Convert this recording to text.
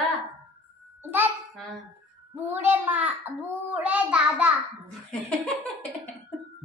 10। हाँ। बूढ़े माँ, बूढ़े दादा।